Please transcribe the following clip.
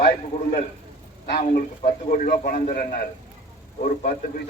வாய்ப்பு கொடுங்கள், நான் உங்களுக்கு 10 கோடி ரூபாய் பணம் தரேன்னாரு. ஒரு 10 பைசா.